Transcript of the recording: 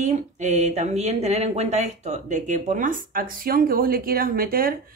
Y también tener en cuenta esto, de que por más acción que vos le quieras meter,